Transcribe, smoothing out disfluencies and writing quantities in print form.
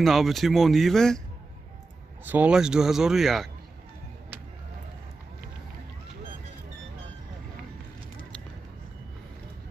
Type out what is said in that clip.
Навбати мо Нива, солаш 2001.